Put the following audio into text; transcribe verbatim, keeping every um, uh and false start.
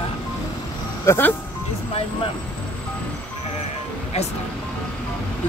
Uh-huh. Is my man. Uh, Esther.